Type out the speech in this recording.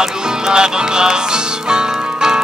Na dotaz.